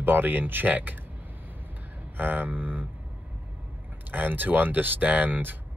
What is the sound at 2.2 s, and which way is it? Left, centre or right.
Speech, right.